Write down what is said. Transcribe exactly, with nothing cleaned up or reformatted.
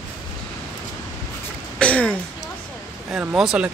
Hermoso.